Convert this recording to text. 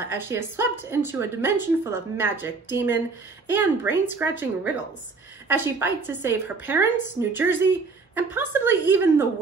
As she is swept into a dimension full of magic, demon, and brain-scratching riddles, as she fights to save her parents, New Jersey, and possibly even the